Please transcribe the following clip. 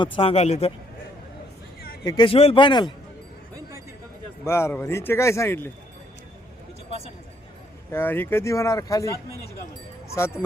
सांगाले तर हे कशी होईल फायनल? बरं बरं. हिचे काय सांगितले? तर ही कधी होणार खाली? 7.